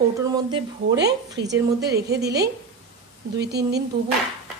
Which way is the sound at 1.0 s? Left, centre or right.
Right.